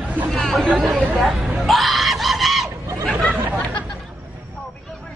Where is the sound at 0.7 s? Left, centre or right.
Centre.